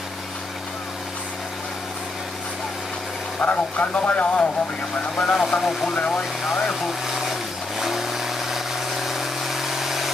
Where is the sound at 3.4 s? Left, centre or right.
Left; by 6.0 s centre.